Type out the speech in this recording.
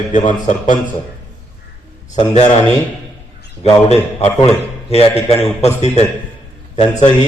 विद्यमान सरपंच संध्याराणी गावडे आटोळे हे या ठिकाणी उपस्थित आहेत. त्यांचंही.